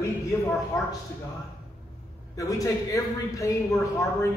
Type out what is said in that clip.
We give our hearts to God? That we take every pain we're harboring.